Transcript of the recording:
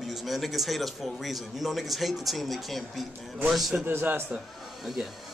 Man. Niggas hate us for a reason. You know, niggas hate the team they can't beat, man. Words to Dizaster again.